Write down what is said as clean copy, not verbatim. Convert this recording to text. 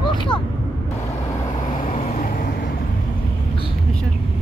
Болсо.